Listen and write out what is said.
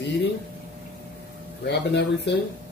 Eating, grabbing everything.